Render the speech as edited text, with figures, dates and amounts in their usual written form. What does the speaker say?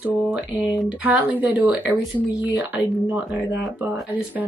Store, and apparently they do it every single year. I did not know that, but I just found